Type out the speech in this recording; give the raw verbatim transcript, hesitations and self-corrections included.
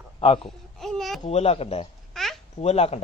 ആക്കും. പൂവെല്ലാക്കണ്ടേ? പൂവെല്ലാക്കണ്ടേ?